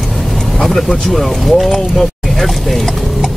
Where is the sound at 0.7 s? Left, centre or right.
Centre.